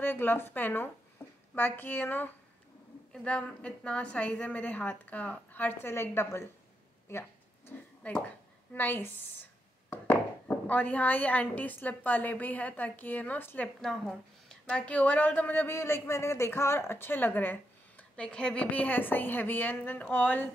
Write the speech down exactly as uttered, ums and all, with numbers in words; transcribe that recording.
Gloves पहनो। बाकी you know एकदम इतना साइज़ है मेरे हाथ का, हाथ से लाइक डबल या लाइक नाइस। और यहाँ ये एंटी स्लिप वाले भी है ताकि you know slip ना हो। बाकी ओवरऑल तो मुझे अभी लाइक मैंने देखा और अच्छे लग रहे हैं, लाइक हैवी भी है, सही हैवी है। And then all.